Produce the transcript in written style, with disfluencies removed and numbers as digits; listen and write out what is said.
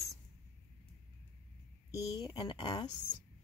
E and S.